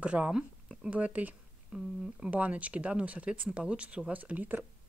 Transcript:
Грамм в этой баночке, да, ну и, соответственно, получится у вас литр.